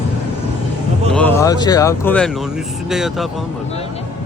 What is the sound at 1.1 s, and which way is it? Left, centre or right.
Speech, centre.